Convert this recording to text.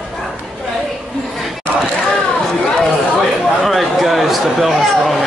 Alright guys, the bell has rung.